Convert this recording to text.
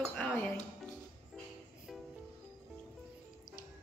ទុកឲ្យហើយ។